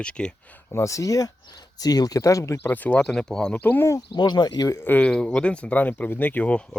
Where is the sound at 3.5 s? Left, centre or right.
Left.